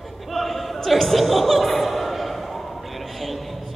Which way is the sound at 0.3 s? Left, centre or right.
Centre.